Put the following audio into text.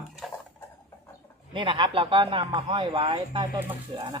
นี่นะครับเราก็นำมาห้อยไว้ใต้ต้นมะเขือนะ